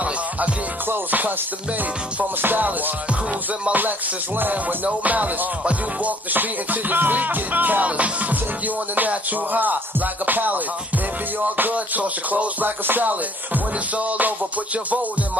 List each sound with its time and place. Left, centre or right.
0.8 s music: right
2.4 s music: right
12.6 s music: right